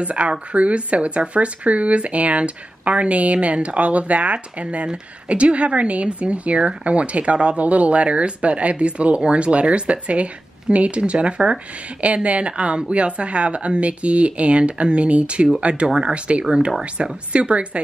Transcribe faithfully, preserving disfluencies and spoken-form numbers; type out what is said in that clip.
Our cruise, so it's our first cruise and our name and all of that. And then I do have our names in here. I won't take out all the little letters, but I have these little orange letters that say Nate and Jennifer. And then um, we also have a Mickey and a Minnie to adorn our stateroom door. So super excited.